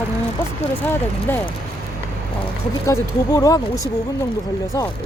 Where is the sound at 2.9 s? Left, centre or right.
Centre.